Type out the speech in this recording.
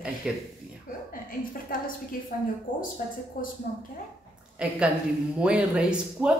Ek het, ja. En vertel ons 'n bietjie van jou kos. Wat se kos maak jy? Ek kan die mooi rys kook.